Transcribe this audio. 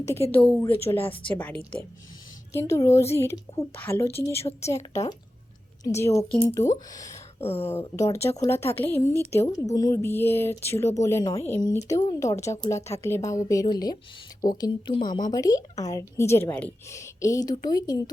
থেকে দৌড়ে চলে আসছে বাড়িতে। কিন্তু রোজির খুব ভালো জিনিস হচ্ছে একটা, যে ও কিন্তু দরজা খোলা থাকলে, এমনিতেও বুনুর বিয়ে ছিল বলে নয়, এমনিতেও দরজা খোলা থাকলে বা ও বেরোলে ও কিন্তু মামা বাড়ি আর নিজের বাড়ি এই দুটোই কিন্তু।